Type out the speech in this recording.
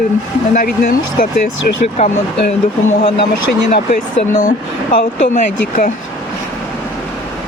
Навіть не можу сказати, що швидка допомога, на машині написано «Автомедіка».